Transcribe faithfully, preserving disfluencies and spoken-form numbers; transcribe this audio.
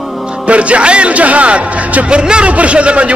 فرض عین جهاد چې پر نر او پر ښځه باندې.